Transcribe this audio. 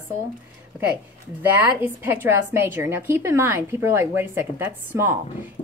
Okay, that is pectoralis major. Now keep in mind, people are like, wait a second, that's small.